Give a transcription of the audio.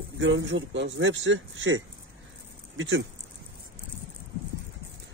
Görmüş olduklarınızın hepsi şey, bitüm.